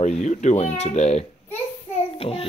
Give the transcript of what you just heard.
Are you doing today? This is